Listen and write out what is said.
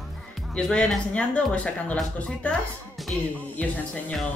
Y os voy a ir enseñando, voy sacando las cositas y os enseño.